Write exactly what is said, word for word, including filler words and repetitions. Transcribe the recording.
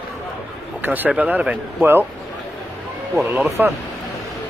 What can I say about that event? Well, what a lot of fun.